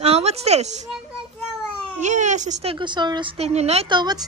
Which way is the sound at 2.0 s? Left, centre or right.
Right.